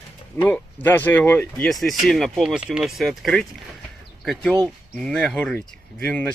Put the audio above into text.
Ну, даже його, если сильно полностью на все открыть, котел не горить. Він.